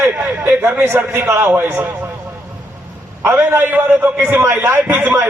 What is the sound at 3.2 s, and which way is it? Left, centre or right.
Speech, right.